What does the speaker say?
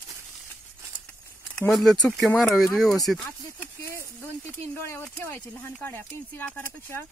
मधले चुपके मारावेत व्यवस्थित. आतले चुपके 2 ते 3 डोळ्यावर ठेवायचे, लहान काड्या पेन्सिल आकारापेक्षा.